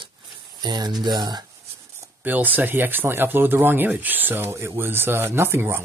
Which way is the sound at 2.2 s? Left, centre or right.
Right.